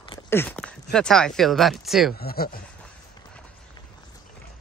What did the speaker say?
That's how I feel about it too.